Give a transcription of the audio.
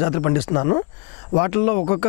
జాతులు పండిస్తున్నాను. వాటిల్లో ఒక్కొక్క